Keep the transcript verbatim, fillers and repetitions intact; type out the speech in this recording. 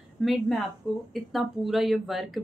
Mid में आपको इतना पूरा ये वर्क।